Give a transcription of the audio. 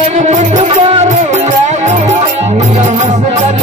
मीरा हंस कर।